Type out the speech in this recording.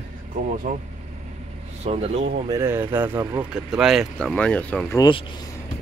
Cómo son. Son de lujo, mire esa sunroof que trae, tamaño sunroof.